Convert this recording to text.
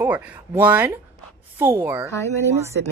4, 1, 4. Hi, my name is Sydney.